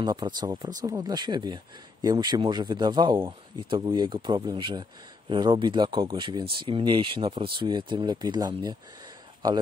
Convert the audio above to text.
Pracował? Pracował dla siebie. Jemu się może wydawało i to był jego problem, że robi dla kogoś, więc im mniej się napracuje, tym lepiej dla mnie. Ale